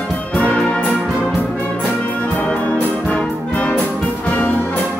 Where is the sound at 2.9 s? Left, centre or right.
Centre.